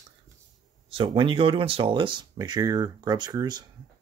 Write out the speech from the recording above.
So when you go to install this, make sure your grub screws